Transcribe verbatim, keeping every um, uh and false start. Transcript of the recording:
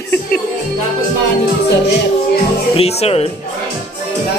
Dapat maano sa ref. Freezer.